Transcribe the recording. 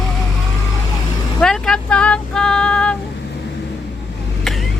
Welcome to Hong Kong!